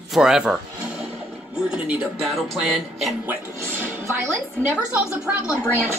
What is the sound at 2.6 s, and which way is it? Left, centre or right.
Speech, centre.